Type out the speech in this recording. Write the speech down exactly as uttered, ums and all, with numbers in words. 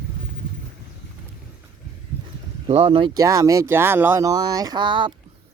รอหน่อยจ้าแม่จ้ารอหน่อยครับ